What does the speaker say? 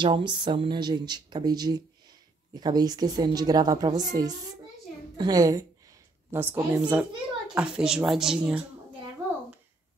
Já almoçamos, né, gente? Acabei esquecendo de gravar pra vocês. É, nós comemos a feijoadinha. Gravou?